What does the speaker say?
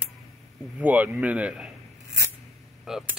1 minute of